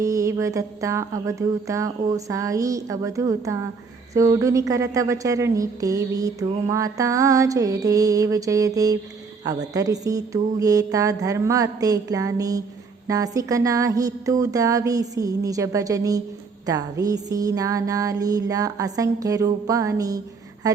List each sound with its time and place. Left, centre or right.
0.0 s a woman's voice: centre